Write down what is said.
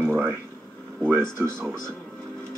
Samurai West South.